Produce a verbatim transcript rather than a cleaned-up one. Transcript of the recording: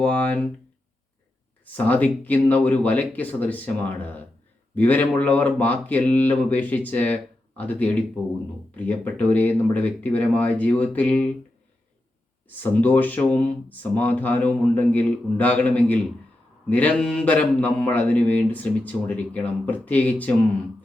സാധിക്കുന്ന ഒരു വലയ്ക്ക് സദൃശ്യമാണ്. വിവരമുള്ളവർ ബാക്കിയെല്ലാം ഉപേക്ഷിച്ച് അത് തേടിപ്പോകുന്നു. പ്രിയപ്പെട്ടവരെ, നമ്മുടെ വ്യക്തിപരമായ ജീവിതത്തിൽ സന്തോഷവും സമാധാനവും ഉണ്ടെങ്കിൽ, ഉണ്ടാകണമെങ്കിൽ നിരന്തരം നമ്മൾ അതിനുവേണ്ടി ശ്രമിച്ചുകൊണ്ടിരിക്കണം. പ്രത്യേകിച്ചും.